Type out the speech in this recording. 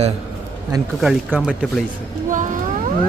എനിക്ക് കളിക്കാൻ പറ്റിയ പ്ലേസ്.